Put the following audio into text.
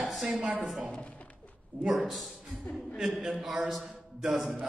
Same microphone works and ours doesn't.